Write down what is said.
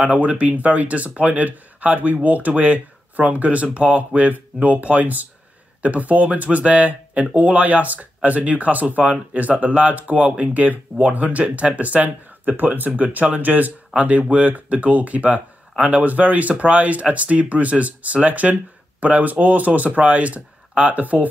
And I would have been very disappointed had we walked away from Goodison Park with no points. The performance was there, and all I ask as a Newcastle fan is that the lads go out and give 110%. They put in some good challenges and they work the goalkeeper. And I was very surprised at Steve Bruce's selection, but I was also surprised at the 4.